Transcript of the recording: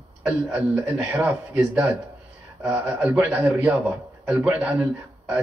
الانحراف يزداد، البعد عن الرياضة، البعد عن.